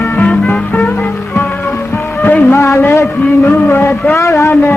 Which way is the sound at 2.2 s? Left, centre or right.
Left.